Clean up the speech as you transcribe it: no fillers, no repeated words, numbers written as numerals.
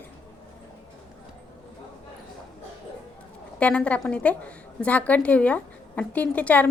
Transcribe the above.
त्यानंतर आपण इथे झाकण ठेवूया आणि 3 ते 4.